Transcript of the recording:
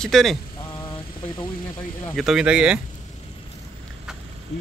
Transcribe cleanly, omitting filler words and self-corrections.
Cerita ni? Kita bagi towing yang tarik lah. Kita towing tarik eh.